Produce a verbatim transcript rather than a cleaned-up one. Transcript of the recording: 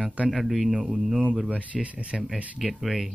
Menggunakan Arduino Uno berbasis S M S Gateway.